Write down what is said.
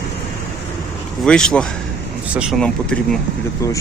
Вийшло все, що нам потрібно для того,